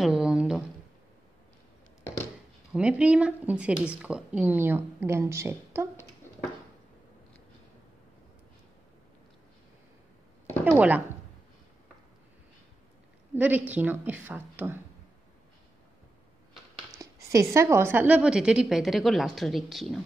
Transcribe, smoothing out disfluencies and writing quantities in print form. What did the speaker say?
Arrotondo. Come prima inserisco il mio gancetto e voilà, l'orecchino è fatto. Stessa cosa la potete ripetere con l'altro orecchino.